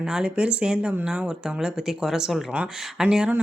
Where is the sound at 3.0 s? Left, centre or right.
Right.